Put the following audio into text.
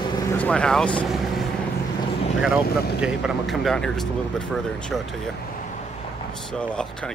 There's my house. I gotta open up the gate, but I'm gonna come down here just a little bit further and show it to you. So I'll kind of